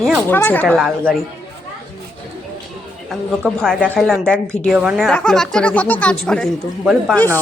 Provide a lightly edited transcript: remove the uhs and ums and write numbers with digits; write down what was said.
নিয়ে বলছে এটা লাল গাড়ি। আমি ওকে ভয় দেখাইলাম, দেখ ভিডিও বানিয়ে আপলোড করে দিব, বুঝবি কিন্তু। বলে বানাও।